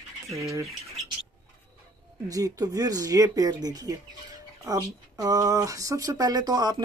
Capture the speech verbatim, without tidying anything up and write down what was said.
जी तो व्यूअर्स ये पेयर देखिए। अब आ, सबसे पहले तो आपने।